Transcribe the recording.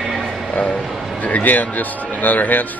Again, just another hands.